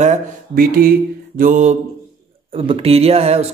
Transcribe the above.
है बीटी जो बैक्टीरिया है।